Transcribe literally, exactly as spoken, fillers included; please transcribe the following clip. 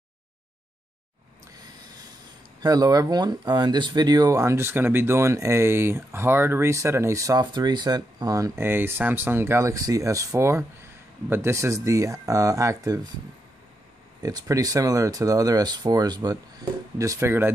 Hello everyone, uh, in this video I'm just going to be doing a hard reset and a soft reset on a Samsung Galaxy S four, but this is the uh, active. It's pretty similar to the other S fours, but just figured I'd